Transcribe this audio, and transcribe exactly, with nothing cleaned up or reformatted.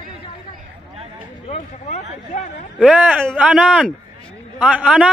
ए आनंद, आनंद।